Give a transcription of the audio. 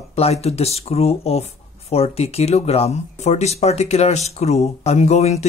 Applied to the screw of 40 kilogram. For this particular screw, I'm going to